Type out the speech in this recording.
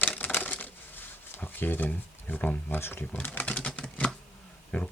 바뀌게 되는 이런 마수 리본.